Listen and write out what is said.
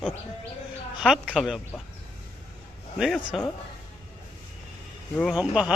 হাত খাবে আব্বা, দেখেছ? হাম্বা।